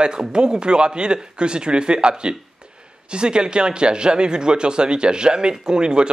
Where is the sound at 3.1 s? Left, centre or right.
Right.